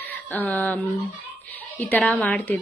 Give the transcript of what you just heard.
ಈ ಥರ ಮಾಡ್ತಿದ್ದೆ.